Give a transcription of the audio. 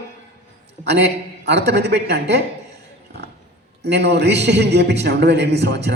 అనే అర్థం ఎందుకు పెట్టినా అంటే, నేను రిజిస్ట్రేషన్ చేయించిన 2008 సంవత్సరం.